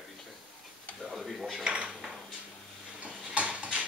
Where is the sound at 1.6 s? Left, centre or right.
Right.